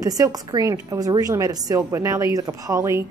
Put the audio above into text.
The silk screen was originally made of silk, but now they use like a poly.